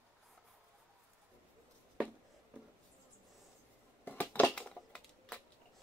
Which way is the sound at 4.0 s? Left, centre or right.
Left.